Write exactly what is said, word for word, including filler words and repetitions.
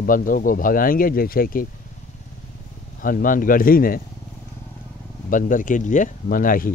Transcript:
बंदरों को भगाएंगे, जैसे कि हनुमानगढ़ी में बंदर के लिए मनाही।